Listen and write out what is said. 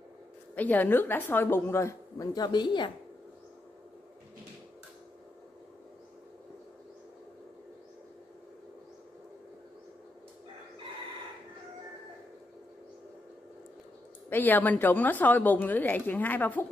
Bây giờ nước đã sôi bùng rồi, mình cho bí vào. Bây giờ mình trụng nó sôi bùng như vậy chừng 2-3 phút.